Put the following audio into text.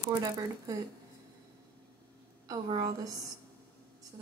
Or whatever to put over all this so